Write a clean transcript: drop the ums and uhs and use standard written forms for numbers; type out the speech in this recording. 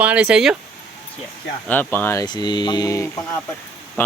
Panganay sa inyo? Siya. Ah, panganay si Pang-apat.